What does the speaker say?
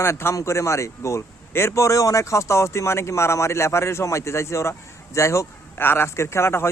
ধাম করে মারে গোল। এরপরেও অনেক হস্তাহস্তি, মানে কি মারামারি, রেফারির সব মারতে চাইছে ওরা। যাই হোক, আর আজকের খেলাটা হয়।